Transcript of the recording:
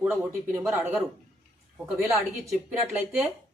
కూడా OTP number అడగరు. ఒకవేళ అడిగి చెప్పినట్లయితే.